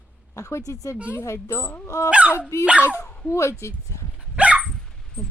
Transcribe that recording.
А хочеться бігати, да? А побігать хочеться.